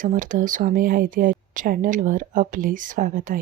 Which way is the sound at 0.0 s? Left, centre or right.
Right.